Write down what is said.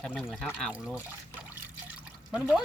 ทำหนึ่งแล้วเฮาเอาโลด มันบ่